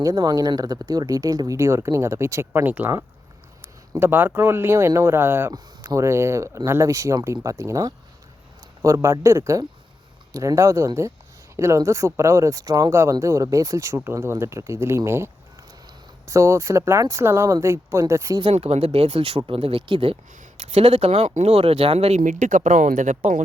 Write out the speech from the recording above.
எங்கேருந்து வாங்கினன்றதை பற்றி ஒரு டீட்டெயில்டு வீடியோ இருக்குது, நீங்கள் அதை போய் செக் பண்ணிக்கலாம். இந்த பார்க்ரோல்லையும் என்ன ஒரு நல்ல விஷயம் அப்படின்னு பார்த்தீங்கன்னா, ஒரு பட்டு இருக்குது. ரெண்டாவது வந்து இதில் வந்து சூப்பராக ஒரு ஸ்ட்ராங்காக வந்து ஒரு பேசில் ஷூட் வந்து வந்துட்டுருக்கு இதுலேயுமே. ஸோ சில பிளான்ட்ஸ்லலாம் வந்து இப்போ இந்த சீசனுக்கு வந்து பேசில் ஷூட் வந்து வைக்கிது. சிலதுக்கெல்லாம் இன்னும் ஒரு ஜான்வரி மிட்டுக்கு அப்புறம் இந்த வெப்பம்.